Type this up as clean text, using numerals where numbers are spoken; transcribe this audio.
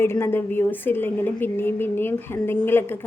ഇടുന്നത്. വ്യൂസ് ഇല്ലെങ്കിലും പിന്നെയും പിന്നെയും എന്തെങ്കിലുമൊക്കെ.